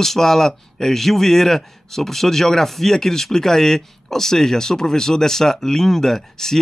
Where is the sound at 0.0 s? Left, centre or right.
Centre.